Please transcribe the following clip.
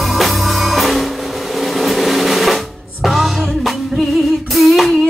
Sbonyn i'm mryd fi.